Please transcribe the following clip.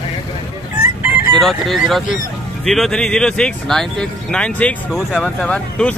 0306 0306 96 96 277।